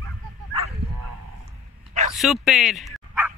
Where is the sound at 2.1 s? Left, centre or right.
Centre.